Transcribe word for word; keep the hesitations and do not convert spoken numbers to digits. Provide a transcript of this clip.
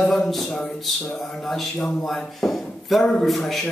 So it's a, a nice young wine, very refreshing.